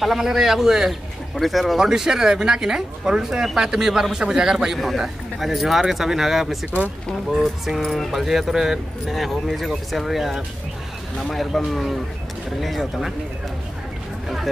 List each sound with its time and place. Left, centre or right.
0.0 s a man's voice: centre
1.8 s a man's voice: centre
4.7 s a man's voice: centre